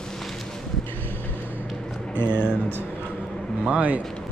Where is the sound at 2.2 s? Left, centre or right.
Left.